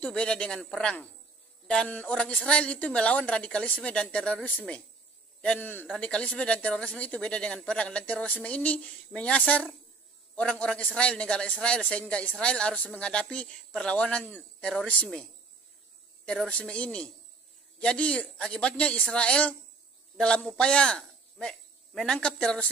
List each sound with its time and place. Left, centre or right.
0.0 s a man's voice: centre
5.9 s a man's voice: centre
16.3 s a man's voice: centre